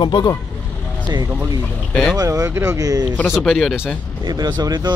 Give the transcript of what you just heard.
¿Con poco? Sí, con poquito. Pero bueno, creo que fueron superiores, ¿eh? Sí, pero sobre todo.